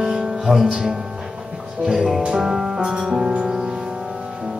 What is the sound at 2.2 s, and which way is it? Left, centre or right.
Music, right.